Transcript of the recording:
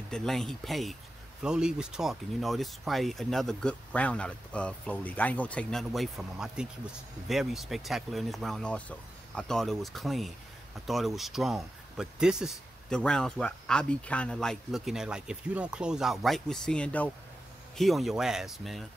The lane he paved. Flo League was talking. You know, this is probably another good round out of Flo League. I ain't gonna take nothing away from him. I think he was very spectacular in this round also. I thought it was clean. I thought it was strong. But this is the rounds where I be kind of like looking at, like, if you don't close out right with Ceendo, he on your ass, man.